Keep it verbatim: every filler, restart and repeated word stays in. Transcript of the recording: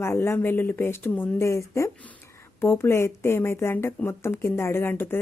అల్లం వెల్లుల్లి పేస్ట్ ముందే వేస్తే పోపులో వేస్తే ఏమవుతుందంటే మొత్తం కింద అడుగంటుతుంది.